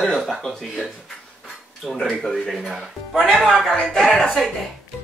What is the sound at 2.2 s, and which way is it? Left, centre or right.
Speech, centre.